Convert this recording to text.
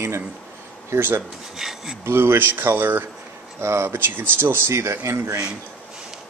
And here's a bluish color, but you can still see the end grain.